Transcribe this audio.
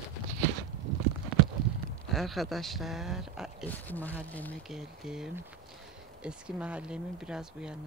Arkadaşlar, eski mahalleme geldim. Eski mahallemin biraz bu yanına.